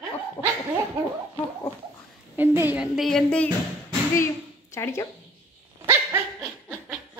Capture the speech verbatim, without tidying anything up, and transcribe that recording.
എന്ത് ചെയ്യും എന്ത് ചെയ്യും എന്ത് ചെയ്യും എന്ത് ചെയ്യും? ചാടിക്കോ.